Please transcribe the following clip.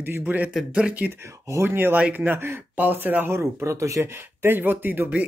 Když budete drtit hodně like na palce nahoru, protože teď od té doby.